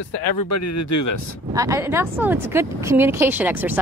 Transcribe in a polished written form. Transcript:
To everybody to do this. And also, it's a good communication exercise.